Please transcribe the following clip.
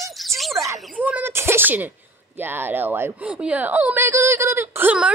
Do that. Woman in the kitchen. Yeah, that way. Yeah. Oh my God, commercial.